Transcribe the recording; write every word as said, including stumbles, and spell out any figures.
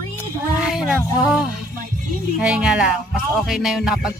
Ay, nako. Ay nga lang, mas okay na yung napag